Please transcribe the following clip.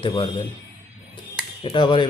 পারবেন। এটা আবার।